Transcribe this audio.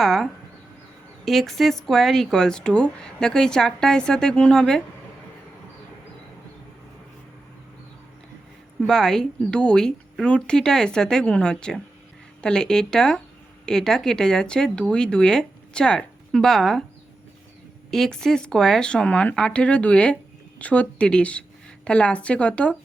বা x square equals to, দেখো এই চারটা এর সাথে গুণ হবে, by 2 root theta এর সাথে গুণ হচ্ছে, তাহলে এটা এটা কেটে যাচ্ছে, 2 দুয়ে 4, বা এক্স স্কোয়ার সমান 18 দুয়ে 36, তাহলে আসছে কত?